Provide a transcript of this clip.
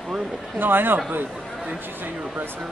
No, I know, but didn't you say you were press?